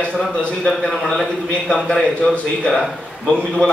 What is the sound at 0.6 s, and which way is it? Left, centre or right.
A man's voice, centre.